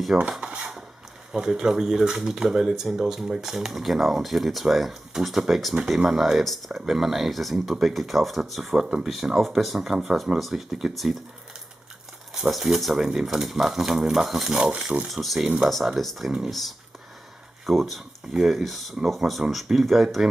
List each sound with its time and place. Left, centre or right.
0.4 s a sound: right
1.3 s speech: centre
12.4 s speech: centre